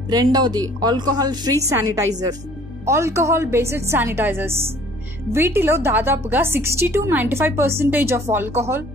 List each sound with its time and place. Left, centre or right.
0.1 s a woman's voice: centre